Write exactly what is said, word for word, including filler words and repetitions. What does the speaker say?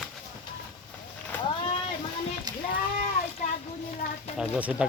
Oy, mga negra! Itago niyo lahat ng Tago si.